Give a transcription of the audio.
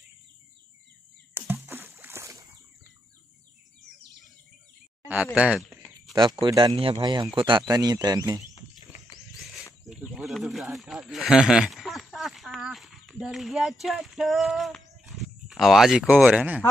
आता है तब कोई डर नहीं है भाई, हमको तो आता नहीं है तैरने। डर गया छोटू। आवाज इको हो रहा है ना।